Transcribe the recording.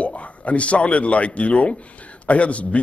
And it sounded like, you know, I hear this beat.